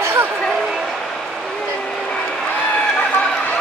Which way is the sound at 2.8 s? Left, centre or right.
Left.